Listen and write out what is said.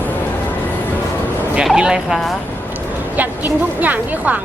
อยากกินอะไรคะ อยากกินทุกอย่างที่ขวาง